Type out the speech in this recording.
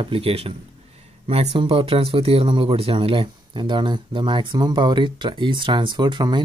Application. Maximum power transfer theorem നമ്മൾ പഠിച്ചതാണ് അല്ലേ? എന്താണ്? The maximum power is transferred from a